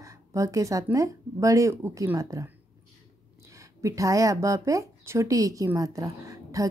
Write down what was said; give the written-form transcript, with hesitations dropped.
भ के साथ में बड़े उ की मात्रा। बिठाया, ब पे छोटी ई की मात्रा। ठ।